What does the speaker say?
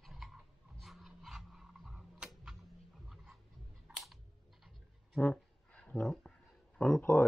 No. Unplug.